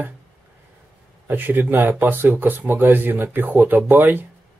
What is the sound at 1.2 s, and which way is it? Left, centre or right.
Speech, right.